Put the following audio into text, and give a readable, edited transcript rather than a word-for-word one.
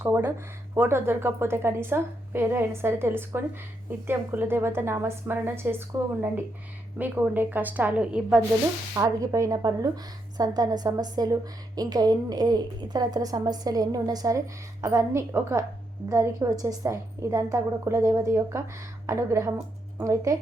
Photo దొరకకపోతే కనీసం పేరు అయినా సరే తెలుసుకొని నిత్యం కులదేవత నామస్మరణ చేసుకో ఉండండి. మీకు ఉండే కష్టాలు, ఇబ్బందులు, ఆగిపోయిన పనులు, సంతాన సమస్యలు, ఇంకా ఎన్ని ఇతరత్ర సమస్యలు ఎన్ని ఉన్నా సరే అవన్నీ ఒక దరికి వచ్చేస్తాయి. ఇదంతా కూడా కులదేవత యొక్క అనుగ్రహము. అయితే.